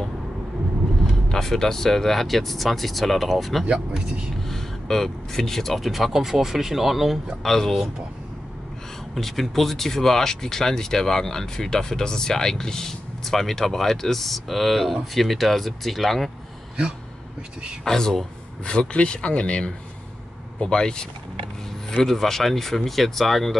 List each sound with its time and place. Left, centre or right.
1.3 s speech: centre
3.7 s speech: centre
4.5 s speech: centre
5.9 s speech: centre
7.4 s speech: centre
9.1 s speech: centre
17.8 s speech: centre
22.0 s speech: centre